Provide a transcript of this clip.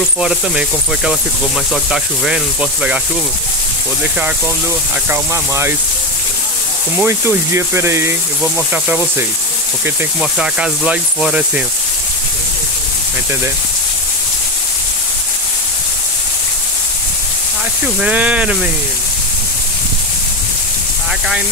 Fora também, como foi que ela ficou, mas só que tá chovendo, não posso pegar chuva. Vou deixar quando acalmar mais. Com muitos dias por aí, eu vou mostrar pra vocês. Porque tem que mostrar a casa do lado de fora assim, ó. Tá entendendo? Tá chovendo, menino. Tá caindo.